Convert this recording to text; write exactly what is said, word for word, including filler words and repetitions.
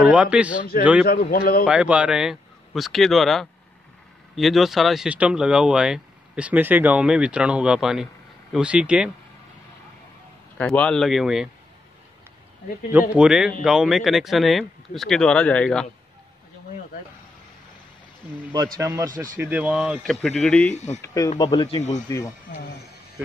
वापिस जो ये पाइप आ रहे हैं उसके द्वारा ये जो सारा सिस्टम लगा हुआ है इसमें से गांव में वितरण होगा पानी। उसी के वाल लगे हुए हैं जो पूरे गांव में कनेक्शन है उसके द्वारा जाएगा। चैम्बर से सीधे वहाँ के फिटगड़ी ब्लीचिंग घुलती वहाँ।